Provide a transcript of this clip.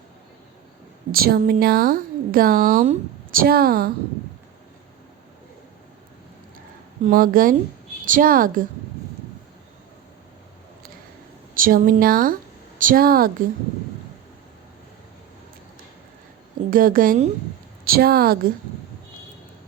જમના ગામ જા. મગન જાગ. જમના જાગ. ગગન જાગ.